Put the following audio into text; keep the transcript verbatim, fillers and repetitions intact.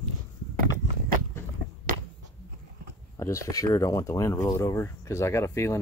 I just for sure don't want the wind to blow it over, 'cause I got a feeling.